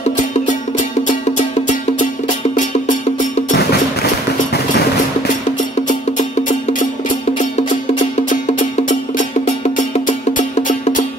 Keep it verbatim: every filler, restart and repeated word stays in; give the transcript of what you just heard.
(no speech)